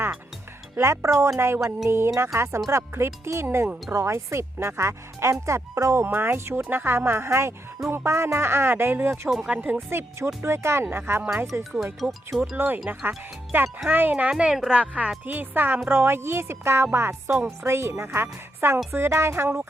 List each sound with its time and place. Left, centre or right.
0.8 s speech: right
11.9 s speech: centre
12.5 s a woman's voice: right